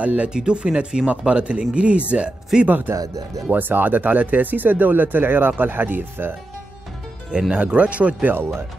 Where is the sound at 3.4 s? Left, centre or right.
Right.